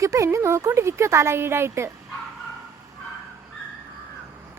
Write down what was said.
ഇപ്പൊ എന്നെ നോക്കൊണ്ടിരിക്കുവോ തല ഈടായിട്ട്.